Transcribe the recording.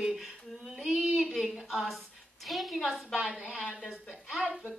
Leading us, taking us by the hand as the advocate.